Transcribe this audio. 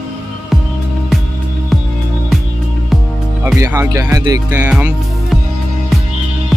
अब यहाँ क्या है देखते हैं हम।